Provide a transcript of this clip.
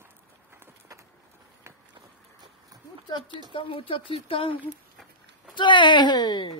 Muchachita, muchachita. ¡Sí!